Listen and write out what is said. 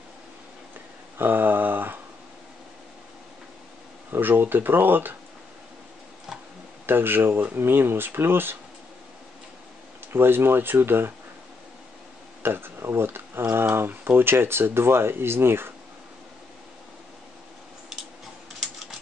Желтый провод. Также вот минус, плюс. Возьму отсюда. Так, вот, получается, два из них.